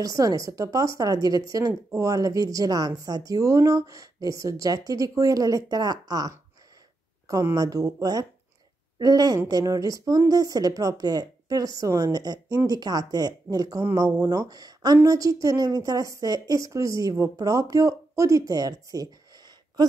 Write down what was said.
Persone sottoposte alla direzione o alla vigilanza di uno dei soggetti di cui alla lettera A, comma 2, l'ente non risponde se le proprie persone indicate nel comma 1 hanno agito nell'interesse esclusivo proprio o di terzi.